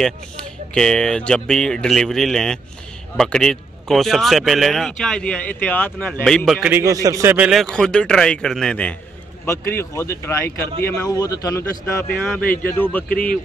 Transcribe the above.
है कि जब भी डिलीवरी लें बकरी को सबसे पहले ना, एहतियात ना भाई, बकरी को सबसे पहले खुद ट्राई करने दें। बकरी खुद ट्राई करती है। मैं वो तो ਤੁਹਾਨੂੰ ਦੱਸਦਾ ਪਿਆ ਵੀ ਜਦੋਂ ਬੱਕਰੀ।